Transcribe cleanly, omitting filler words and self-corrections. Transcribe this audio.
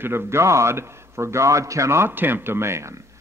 Of God, for God cannot tempt a man.